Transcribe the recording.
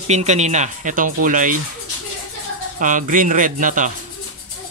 Pin kanina, itong kulay green red na to.